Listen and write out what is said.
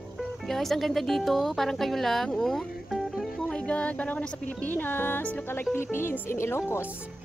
Guys, ang ganda dito. Parang kayo lang, oh. Oh my God, parang ako nasa Pilipinas. Look like Philippines in Ilocos.